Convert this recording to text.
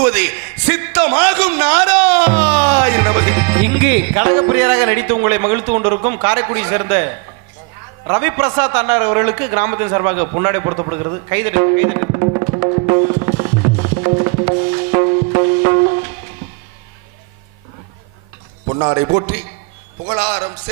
சித்தமாகும் நாராயண நமக. இங்கு கழகப்பிரியராக நடித்து உங்களை மகிழ்த்து கொண்டிருக்கும் காரைக்குடியை சேர்ந்த ரவி பிரசாத் அண்ணார் அவர்களுக்கு கிராமத்தின் சார்பாக பொன்னாடை பொருத்தப்படுகிறது. கைதட்டு கைதட்டு. பொன்னாடை போற்றி புகழாரம்.